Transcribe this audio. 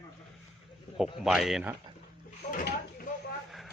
6 ใบนะฮะ